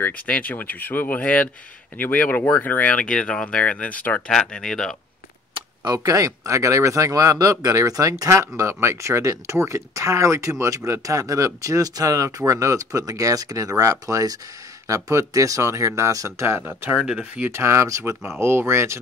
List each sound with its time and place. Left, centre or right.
0.0 s speech: left
4.3 s speech: centre
6.0 s speech: right
8.5 s speech: right
15.0 s speech: right
17.5 s speech: right
18.4 s speech: right